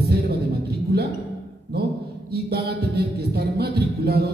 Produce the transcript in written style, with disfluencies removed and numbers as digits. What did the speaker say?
Reserva de matrícula, ¿no? Y van a tener que estar matriculados.